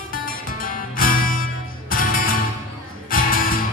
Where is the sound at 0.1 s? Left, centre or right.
Left.